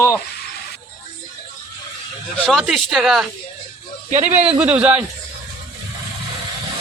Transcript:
130 টাকা। Carry bag এগু দেও যাই।